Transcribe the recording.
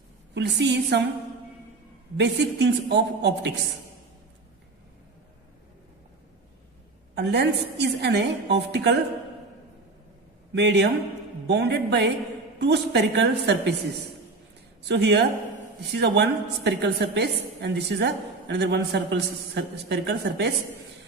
We'll see some basic things of optics. A lens is an optical medium bounded by two spherical surfaces. So here this is a one spherical surface and this is another one spherical surface.